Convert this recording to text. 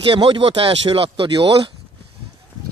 Hogy volt első lattod, jól?